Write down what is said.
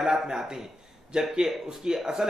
में आते हैं, जबकि उसकी असल।